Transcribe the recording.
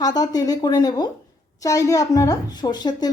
সাদা তেলে করে নেব, চাইলে আপনারা সর্ষের তেল।